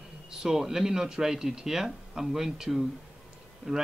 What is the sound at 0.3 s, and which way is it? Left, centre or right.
Speech, centre.